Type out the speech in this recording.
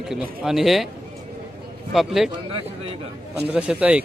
Kilo. आणि हे पापलेट 1500चा एक.